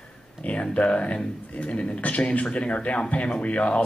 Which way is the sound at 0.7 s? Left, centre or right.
Left.